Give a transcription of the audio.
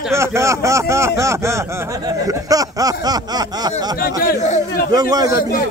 Donc, ouais, les amis.